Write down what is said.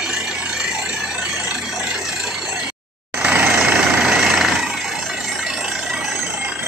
(no speech)